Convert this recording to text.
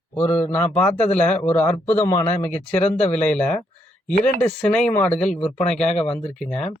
நான் பார்த்ததில் ஒரு அற்புதமான மிகச்சிறந்த விலையில் 2 சினை மாடுகள் விற்பனைக்காக வந்திருக்குங்க.